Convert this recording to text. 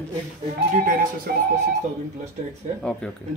Executive terrace है sir, उसका 6000 plus tax है। Okay okay.